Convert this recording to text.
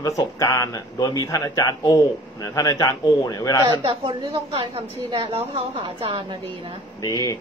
ประสบการณ์อ่ะโดยมีท่านอาจารย์โอนะท่านอาจารย์โอเนี่ยเวลาท่าน แต่คนที่ต้องการคำชี้แนะแล้วเข้าหาอาจารย์นะดีนะ ดี